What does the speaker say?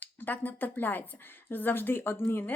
Так не трапляється. Завжди одні.